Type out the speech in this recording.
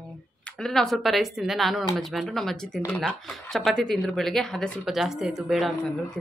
ಅಂದರೆ ನಾವು ಸ್ವಲ್ಪ ರೈಸ್ ತಿಂದೆ, ನಾನು ನಮ್ಮ ಯಜಮಾನ್ರು. ನಮ್ಮ ಅಜ್ಜಿ ತಿನ್ನಲಿಲ್ಲ, ಚಪಾತಿ ತಿಂದರು ಬೆಳಗ್ಗೆ, ಅದೇ ಸ್ವಲ್ಪ ಜಾಸ್ತಿ ಆಯಿತು ಬೇಡ ಅಂತಂದರು.